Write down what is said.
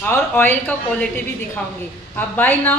और ऑयल का क्वालिटी भी दिखाऊंगी। आप बाय now.